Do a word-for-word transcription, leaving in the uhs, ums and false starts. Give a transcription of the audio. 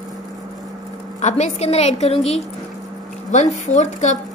अब मैं इसके अंदर ऐड करूंगी one fourth cup.